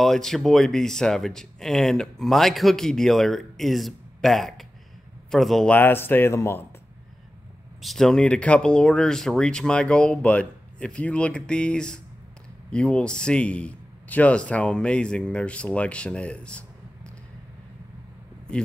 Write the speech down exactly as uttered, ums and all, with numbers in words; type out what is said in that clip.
It's your boy B Savage, and my cookie dealer is back for the last day of the month. Still need a couple orders to reach my goal, but if you look at these, you will see just how amazing their selection is. You've